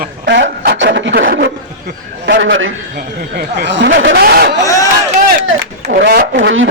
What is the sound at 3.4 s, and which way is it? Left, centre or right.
Chatter, right.